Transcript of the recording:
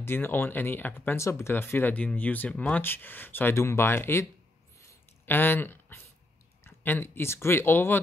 Didn't own any Apple Pencil because I feel I didn't use it much, so I don't buy it. And it's great. All over.